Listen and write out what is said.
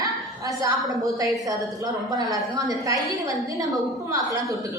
சாப்பிடும்போது தயிர் சாதத்துக்குலாம் ரொம்ப நல்லாயிருக்கும். அந்த தயிர் வந்து நம்ம உப்புமாக்கெல்லாம் தொட்டுக்கலாம்.